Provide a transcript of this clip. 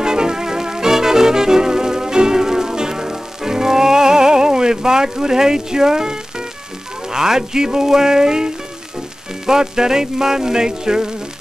Oh, if I could hate you, I'd keep away, but that ain't my nature.